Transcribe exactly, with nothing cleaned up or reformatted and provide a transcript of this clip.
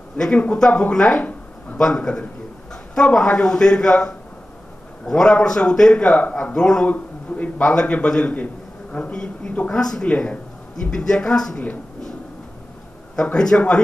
लेकिन कुत्ता भुकनाइ बंद कऽ देलकै। तब अहाँके उतरि कऽ घोड़ा पर से उतरि कऽ आ द्रोण बालकके बजेलकै, कहलकै ई तो कहाँ सिखले है, ई विद्या कहाँ सिखले? तब कहै छै हम।